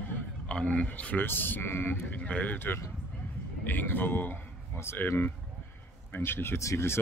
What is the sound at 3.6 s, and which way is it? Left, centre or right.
Speech, left.